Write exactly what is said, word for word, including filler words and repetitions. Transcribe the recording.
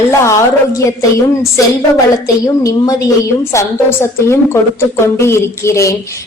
நல்ல ஆரோக்கியத்தையும் செல்வ வளத்தையும் நிம்மதியையும் சந்தோஷத்தையும் கொடுத்து கொண்டு இருக்கிறேன்.